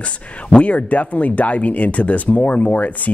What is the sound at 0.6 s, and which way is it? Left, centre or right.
Speech, left.